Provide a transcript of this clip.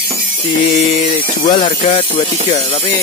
Dijual harga 23, tapi